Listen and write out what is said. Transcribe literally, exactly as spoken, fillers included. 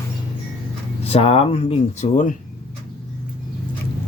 สามวิ่งศูนย์